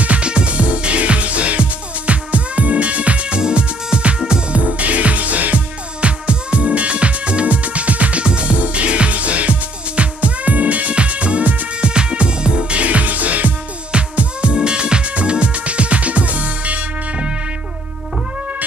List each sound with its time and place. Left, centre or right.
0.0 s music: right
5.9 s music: right
13.9 s music: right